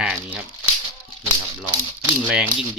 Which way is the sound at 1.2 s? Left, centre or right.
Centre.